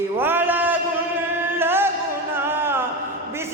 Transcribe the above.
ಒಳಗುಳ್ಳ ಗುಣ. ಬಿಸಿ.